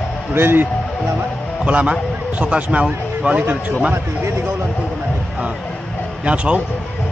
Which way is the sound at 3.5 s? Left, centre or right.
Right.